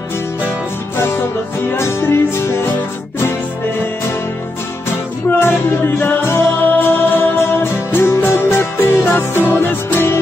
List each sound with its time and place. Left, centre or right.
0.9 s music: left
5.4 s music: left